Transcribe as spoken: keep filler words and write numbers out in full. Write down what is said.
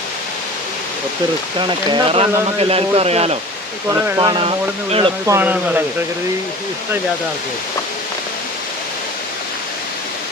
കുറച്ച് റിസ്ക്കാണ് കയറാൻ, നമുക്ക് എല്ലാവർക്കും അറിയാലോ. എളുപ്പമാണ് എളുപ്പമാണ് എന്നുള്ളത്. പ്രകൃതി ഇഷ്ടമില്ലാത്ത ആൾക്കാർ.